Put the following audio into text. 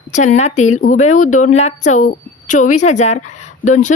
चलनातील हुबेहूब 2,24,200.